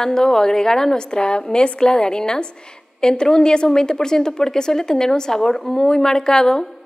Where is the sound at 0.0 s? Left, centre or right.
Centre.